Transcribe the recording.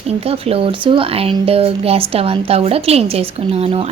ఇంకా floors and gas stove అంతా కూడా క్లీన్ చేసుకున్నాను.